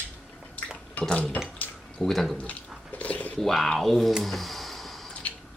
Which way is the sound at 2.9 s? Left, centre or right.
Left.